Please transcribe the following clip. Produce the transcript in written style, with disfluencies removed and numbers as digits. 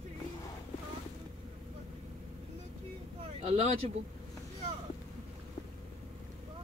A Lunchable. Yeah.